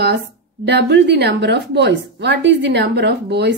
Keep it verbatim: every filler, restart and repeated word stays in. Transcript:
Was double the number of boys. What is the number of boys?